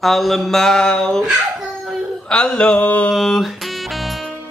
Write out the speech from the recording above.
Allemaal. Hallo.